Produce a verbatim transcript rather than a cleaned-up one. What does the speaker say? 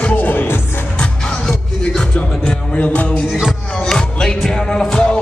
Boys. How low can you go? Drop it down real low. Can you go down low? Lay down on the floor.